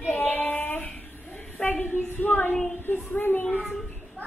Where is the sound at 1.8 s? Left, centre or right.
Left.